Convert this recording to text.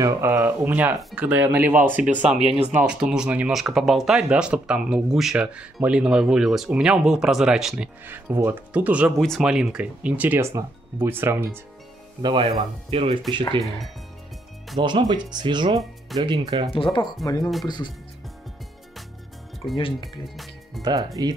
У меня, когда я наливал себе сам, я не знал, что нужно немножко поболтать, да, чтобы там, ну, гуща малиновая вылилась. У меня он был прозрачный. Вот. Тут уже будет с малинкой. Интересно будет сравнить. Давай, Иван, первое впечатление. Должно быть свежо, легенько. Ну, запах малиновый присутствует. Такой нежненький, приятненький. Да, и